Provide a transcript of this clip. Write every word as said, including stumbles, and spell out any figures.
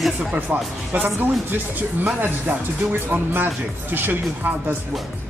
Super fast. But I'm going just to manage that, to do it on magic, to show you how does work.